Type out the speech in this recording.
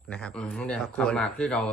นะครับ เนี่ย ก็ควร คำหมากที่เรา